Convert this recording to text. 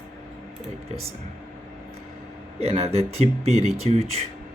Beklesin. Genelde tip 1, 2, 3.